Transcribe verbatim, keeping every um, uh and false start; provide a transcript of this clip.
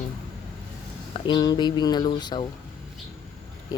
Yung baby na lusaw.